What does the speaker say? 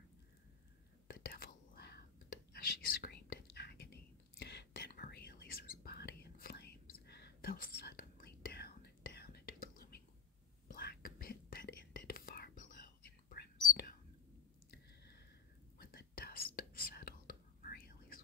The devil laughed as she screamed in agony. Then Marie Elise's body in flames fell suddenly down and down into the looming black pit that ended far below in brimstone. When the dust settled, Marie Elise.